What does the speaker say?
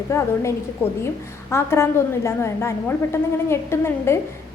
അതുകൊണ്ട് എനിക്ക് കൊതിയും ആക്രാന്തമൊന്നും ഇല്ലയെന്ന് വേണ്ട. അനുമോൾ പെട്ടെന്ന് ഇങ്ങനെ ഞെട്ടുന്നുണ്ട്.